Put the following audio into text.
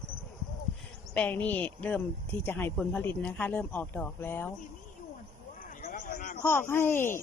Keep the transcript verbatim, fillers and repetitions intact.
แปลงนี่เริ่มที่จะให้ผลผลิตนะคะ เริ่มออกดอกแล้ว คอกให้